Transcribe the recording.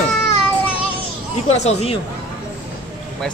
E coraçãozinho? Mas